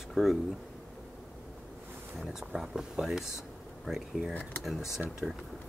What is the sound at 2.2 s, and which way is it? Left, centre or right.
Speech, centre.